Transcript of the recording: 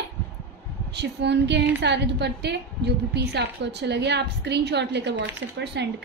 Chiffon के हैं सारे दुपट्टे। जो भी पीस आपको अच्छा लगे आप स्क्रीनशॉट लेकर व्हाट्सएप पर सेंड।